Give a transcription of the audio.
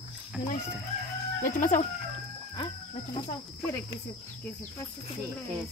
Aquí está. ¿Le echo más agua? ¿Ah? ¿Le echo más agua? Quiere que se pase. Sí, que